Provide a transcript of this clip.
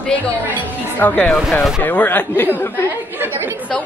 Big old pieces. Okay. We're ending the video. Everything's so